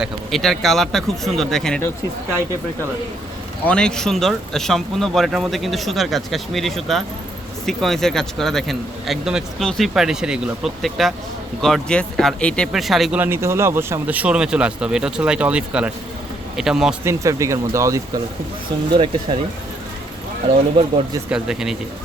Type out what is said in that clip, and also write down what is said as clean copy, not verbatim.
দেখাবো। এটার কালারটা খুব সুন্দর, দেখেন এটা হচ্ছে স্কাই টাইপের কালার, অনেক সুন্দর। সম্পূর্ণ বডিটার মধ্যে কিন্তু সুতার কাজ, কাশ্মীরি সুতা, সিকোয়েন্সের কাজ করা। দেখেন একদম এক্সক্লুসিভ পার্টি শাড়ি এগুলো, প্রত্যেকটা গর্জিয়াস। আর এই টাইপের শাড়িগুলো নিতে হলে অবশ্যই আমাদের শোরুমে চলে আসতে হবে। এটা হচ্ছে light olive colour, এটা মসলিন ফ্যাব্রিকের মধ্যে অলিভ কালার, খুব সুন্দর একটা শাড়ি। আর all over gorgeous কাজ, দেখেন এই যে।